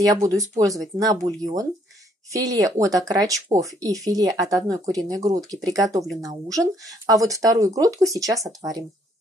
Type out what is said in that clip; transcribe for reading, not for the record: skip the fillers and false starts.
Я буду использовать на бульон. Филе от окорочков и филе от одной куриной грудки приготовлю на ужин, а вот вторую грудку сейчас отварим.